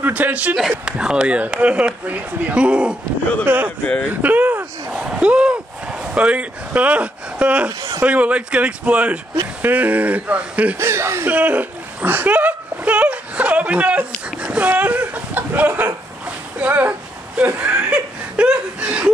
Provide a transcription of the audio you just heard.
Retention. Oh yeah. Bring it to the You're the man, Barry. I think my leg's gonna explode. Oh, my nuts!